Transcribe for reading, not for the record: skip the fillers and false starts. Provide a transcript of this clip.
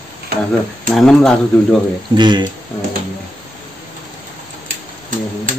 Langsung nanem langsung diunduh ya. Nggih. Oh, nggih. Nggih, mungkin.